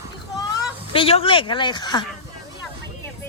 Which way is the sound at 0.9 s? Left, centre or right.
Centre.